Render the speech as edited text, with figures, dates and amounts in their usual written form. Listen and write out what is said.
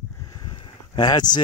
That's